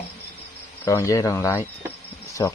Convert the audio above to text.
Còn dây còn lại sọt.